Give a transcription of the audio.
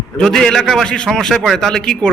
যদি এলাকাবাসীর সমস্যায় পড়ে তাহলে কি করবে?